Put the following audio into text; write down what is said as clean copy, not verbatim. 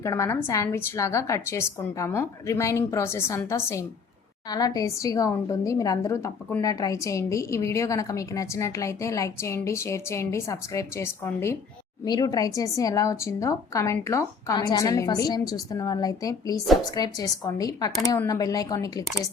ఇక్కడ మనం శాండ్విచ్ లాగా కట్ చేసుకుంటాము. రిమైనింగ్ ప్రాసెస్ అంతా సేమ్. చాలా టేస్టీగా ఉంటుంది. మీరు అందరూ తప్పకుండా ట్రై చేయండి. ఈ వీడియో కనుక మీకు నచ్చినట్లయితే లైక్ చేయండి, షేర్ చేయండి, సబ్స్క్రైబ్ చేసుకోండి. మీరు ట్రై చేసి ఎలా వచ్చిందో కమెంట్లో కామెంట్ చేయండి. ఫస్ట్ టైం చూస్తున్న వాళ్ళైతే ప్లీజ్ సబ్స్క్రైబ్ చేసుకోండి. పక్కనే ఉన్న బెల్ ఐకాన్ని క్లిక్ చేస్తే.